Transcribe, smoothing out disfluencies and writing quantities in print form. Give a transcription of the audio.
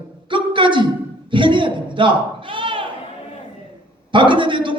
끝까지 해내야 됩니다. 박근혜 대통령.